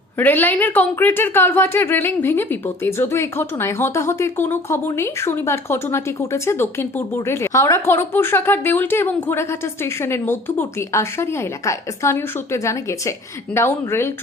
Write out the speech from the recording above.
রেললাইনের কংক্রিটের কালভার্টের রেলিং ভেঙে বিপত্তি। যদিও এই ঘটনায় হতাহতের কোনো খবর নেই। শনিবার ঘটনাটি ঘটেছে দক্ষিণ পূর্ব রেলের হাওড়া খড়গপুর শাখার দেউলটি এবং ঘোড়াঘাটা স্টেশনের মধ্যবর্তী আষাড়িয়া এলাকায়। স্থানীয় সূত্রে জানা গেছে, ডাউন রেল